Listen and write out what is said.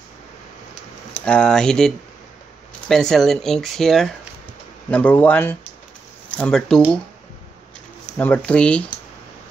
He did pencil and inks here. Number 1, number 2, number 3.